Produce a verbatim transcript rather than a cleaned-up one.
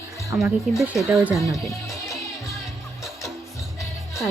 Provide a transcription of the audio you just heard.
আমাকে কিন্তু সেটাও জানাবেন।